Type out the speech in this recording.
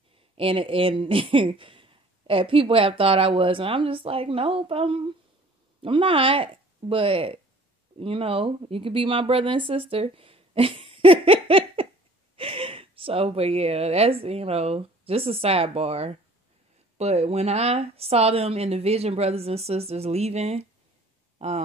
And people have thought I was, and I'm just like, nope, I'm not. But you know, you could be my brother and sister. So, but yeah, that's, you know, just a sidebar. But when I saw them in the vision, brothers and sisters leaving,